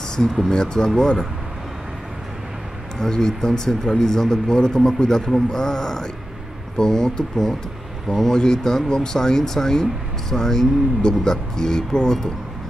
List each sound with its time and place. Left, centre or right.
0.5 s a man's voice: centre
3.0 s a man's voice: centre